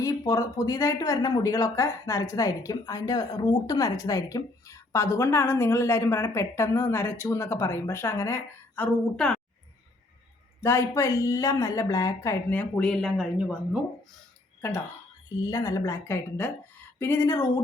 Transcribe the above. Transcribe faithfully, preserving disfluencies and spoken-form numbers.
ഈ പുറ പുതിയതായിട്ട് വരുന്ന മുടികളൊക്കെ നരച്ചതായിരിക്കും, അതിന്റെ റൂട്ട് നരച്ചതായിരിക്കും. അപ്പം അതുകൊണ്ടാണ് നിങ്ങളെല്ലാവരും പറയുന്നത് പെട്ടെന്ന് നരച്ചു എന്നൊക്കെ പറയും. പക്ഷെ അങ്ങനെ ആ റൂട്ടാണ്. ഇതാ ഇപ്പോൾ എല്ലാം നല്ല ബ്ലാക്ക് ആയിട്ടുണ്ട്. ഞാൻ കുളിയെല്ലാം കഴിഞ്ഞ് വന്നു, കണ്ടോ, എല്ലാം നല്ല ബ്ലാക്ക് ആയിട്ടുണ്ട്. പിന്നെ ഇതിന്റെ റൂട്ട്.